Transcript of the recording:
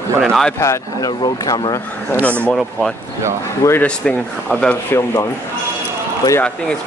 On an iPad and a Rode camera and on a monopod. Yeah. Weirdest thing I've ever filmed on. But yeah, I think it's